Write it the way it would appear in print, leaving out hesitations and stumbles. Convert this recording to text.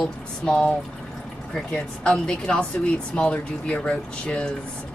Small crickets. They can also eat smaller dubia roaches.